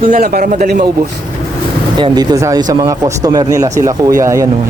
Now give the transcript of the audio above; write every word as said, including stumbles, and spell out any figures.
Ito na lang para madali maubos. Ayan, dito tayo sa mga customer nila, sila kuya, ayan oh.